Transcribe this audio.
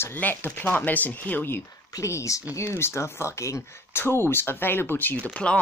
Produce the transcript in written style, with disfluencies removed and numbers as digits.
So let the plant medicine heal you. Please use the fucking tools available to you, the plant.